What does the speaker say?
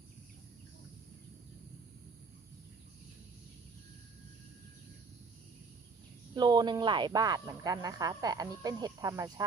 โลนึงหลายบาทเหมือนกันนะคะ แต่อันนี้เป็นเห็ดธรรมชาติ